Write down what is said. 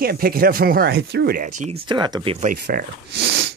Can't pick it up from where I threw it at you. You still have to play fair.